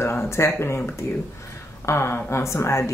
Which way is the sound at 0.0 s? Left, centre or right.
Left.